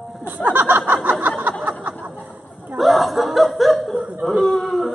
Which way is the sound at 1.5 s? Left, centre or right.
Right.